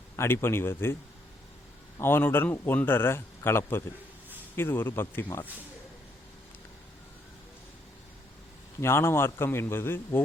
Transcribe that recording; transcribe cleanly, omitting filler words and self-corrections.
அடிபணிவது, அவனுடன் ஒன்றர கலப்பது. இது ஒரு பக்தி மார்க்கம். ஞான மார்க்கம் என்பது.